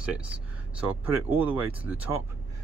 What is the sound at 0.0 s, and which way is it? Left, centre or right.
Speech, centre.